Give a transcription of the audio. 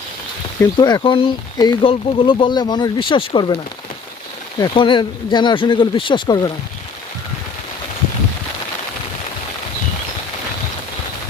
কিন্তু এখন এই গল্পগুলো বললে মানুষ বিশ্বাস করবে না, এখনের জেনারেশন এগুলো বিশ্বাস করবে না।